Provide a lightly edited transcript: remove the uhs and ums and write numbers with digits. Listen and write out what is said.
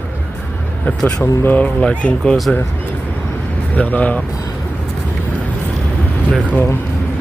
এত সুন্দর লাইটিং করেছে যারা, দেখুন।